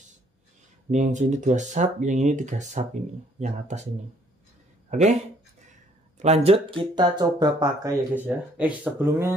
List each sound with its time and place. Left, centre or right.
0.9 s speech: right
4.9 s speech: right; by 9.3 s centre